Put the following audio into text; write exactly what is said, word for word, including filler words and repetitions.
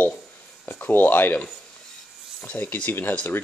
A cool item. I think it even has the